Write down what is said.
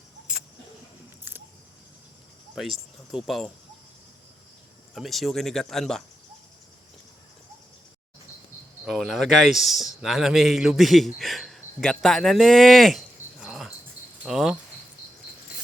Pais tupa oh. Ami siyo kay ni gatan ba? Oh, naka guys, na mi lubi. Gata na ni. Oh.